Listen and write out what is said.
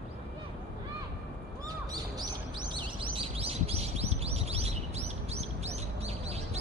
(no speech)